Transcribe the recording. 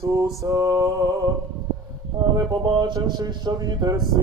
Ісуса. Але побачивши, що вітер